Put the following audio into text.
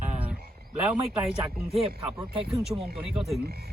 แล้วไม่ไกลจากกรุงเทพขับรถแค่ครึ่งชั่วโมงตัวนี้ก็ถึง